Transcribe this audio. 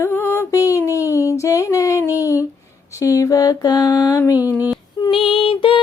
రూపిణి జనని శివకామిని. నీ.